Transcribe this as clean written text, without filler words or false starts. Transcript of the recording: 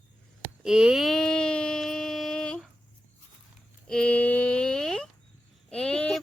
A A A.